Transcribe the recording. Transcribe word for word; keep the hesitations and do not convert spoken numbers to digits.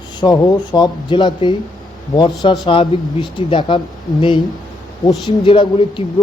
সহ সব জেলাতেই বর্ষার স্বাভাবিক বৃষ্টি দেখা নেই। পশ্চিম জেলাগুলি তীব্র।